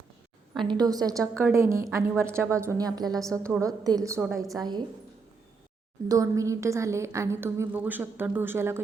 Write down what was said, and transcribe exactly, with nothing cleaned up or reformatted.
आणि डोस्याच्या कडेने आणि वरच्या बाजूने आपल्याला असं थोडं तेल सोडायचं आहे. दोन मिनिटं झाले आणि तुम्ही बघू शकता डोश्याला.